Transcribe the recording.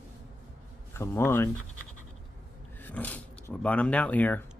Come on. We're bottomed out here.